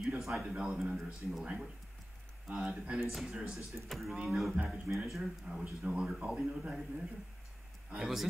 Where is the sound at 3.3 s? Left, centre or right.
Centre.